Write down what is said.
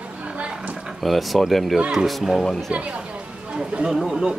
When I saw them, there were two small ones here. No.